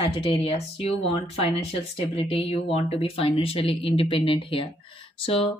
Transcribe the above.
Sagittarius, you want financial stability, you want to be financially independent here. So